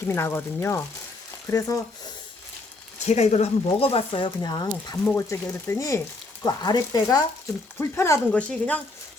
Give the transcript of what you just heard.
느낌이 나거든요. 그래서 제가 이걸 한번 먹어봤어요. 그냥 밥 먹을 적에. 그랬더니 그 아랫배가 좀 불편하던 것이 그냥.